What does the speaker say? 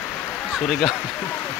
Surigao.